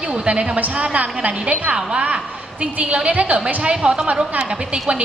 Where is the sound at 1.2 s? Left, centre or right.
Right.